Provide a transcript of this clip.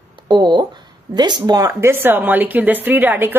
O, this bond, this molecule, this free radical